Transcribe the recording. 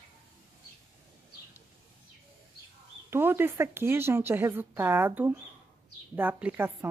Tudo isso aqui, gente, é resultado da aplicação.